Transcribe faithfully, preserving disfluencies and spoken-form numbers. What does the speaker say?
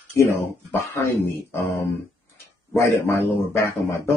you know, behind me, um, right at my lower back on my belt.